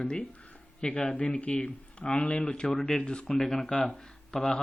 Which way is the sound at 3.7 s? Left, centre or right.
Left.